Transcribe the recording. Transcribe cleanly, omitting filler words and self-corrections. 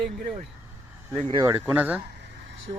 लेंगरेवाडी. लेंगरेवाडी. कोणाचा?